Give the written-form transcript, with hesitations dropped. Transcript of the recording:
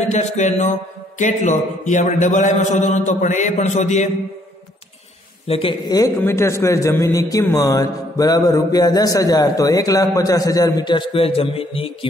Metre સ્ક્વેરનો કેટલો, એ આપણે double આઈમાં શોધવાનું, તો પણ એ પણ શોધીએ. એટલે કે 1 મીટર સ્ક્વેર જમીનની કિંમત બરાબર રૂપિયા 10,000, તો 1,50,000 મીટર સ્ક્વેર જમીનની કિંમત.